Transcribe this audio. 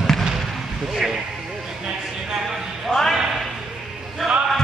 Good save.